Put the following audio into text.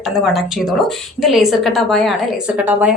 പെട്ടെന്ന് കോൺടാക്ട് ചെയ്തോളൂ. ഇത് ലേസർ കട്ട് അബായാണ്. Laser cut അബായ.